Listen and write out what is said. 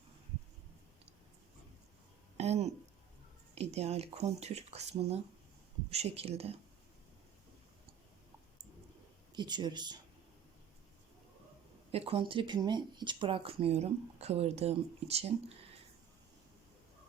En ideal kontür kısmını bu şekilde geçiyoruz. Ve kontür ipimi hiç bırakmıyorum kıvırdığım için.